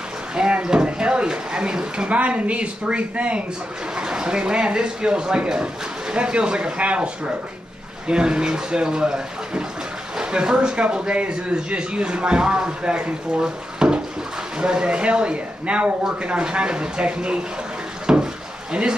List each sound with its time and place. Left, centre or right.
0.4 s speech: right
2.0 s speech: right
3.9 s speech: right
8.1 s a man's voice: right
10.8 s speech: right
13.4 s a sound: right
14.6 s speech: right
18.0 s drawer open or close: right